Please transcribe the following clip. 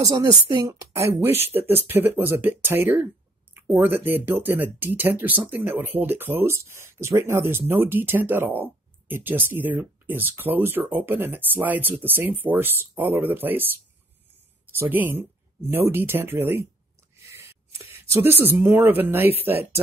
On this thing, I wish that this pivot was a bit tighter, or that they had built in a detent or something that would hold it closed, because right now there's no detent at all. It just either is closed or open, and it slides with the same force all over the place. So again, no detent really. So this is more of a knife that